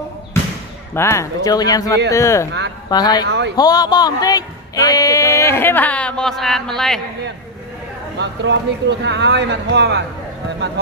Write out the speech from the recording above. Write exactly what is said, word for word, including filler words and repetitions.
បាទទៅចូលកញ្ញាំស្មាត់ទឿបាទហើយហួបោះបន្តិចអេបាទបោះស្អាតម្លេះ មកគ្រាប់នេះគ្រោះថ្នាក់ហើយមកហួបាទមក។